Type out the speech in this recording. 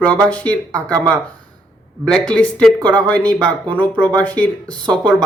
প্রবাসীর আকামা ব্ল্যাকলিস্টেড করা হয়নি বা কোনো প্রবাসীর সফর।